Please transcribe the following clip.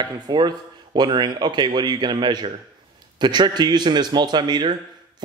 And forth, wondering, okay, what are you going to measure? The trick to using this multimeter